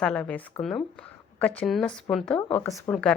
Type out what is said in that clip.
మసాలా వేసుకుందాం. ఒక చిన్న స్పూన్తో ఒక స్పూన్ గరం.